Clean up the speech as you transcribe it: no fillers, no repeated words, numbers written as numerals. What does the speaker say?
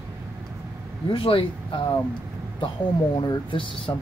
Usually, the homeowner, this is something.